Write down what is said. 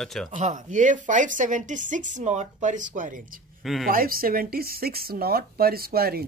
अच्छा। हाँ, ये 576 not पर square inch, 576 not पर स्क्वायर इंच।